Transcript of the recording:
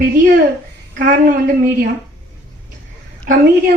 பெரிய காரணம் வந்து மீடியா. மீடியா.